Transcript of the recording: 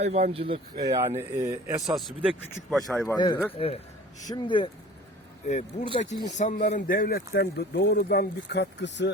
Hayvancılık yani esası bir de küçükbaş hayvancılık. Evet. Şimdi buradaki insanların devletten doğrudan bir katkısı.